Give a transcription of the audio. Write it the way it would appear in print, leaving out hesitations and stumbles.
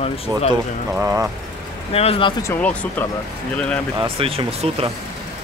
Više Gotovo. Ne veze, nastavit ćemo vlog sutra, brate. Ili ne bi. Nastavit ćemo sutra.